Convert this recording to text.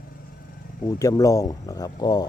ปู่จำลองนะครับ ก็